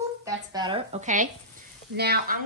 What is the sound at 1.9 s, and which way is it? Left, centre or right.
Frying, right.